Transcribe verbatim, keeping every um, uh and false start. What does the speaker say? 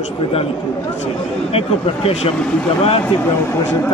Ospedali pubblici. Ecco perché siamo qui davanti, abbiamo presentato.